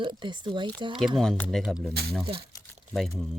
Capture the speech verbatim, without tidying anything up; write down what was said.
แต่สวยจ้า เก็บมวนผมได้ครับรุ่นนี้เนาะ จ้ะ ใบหู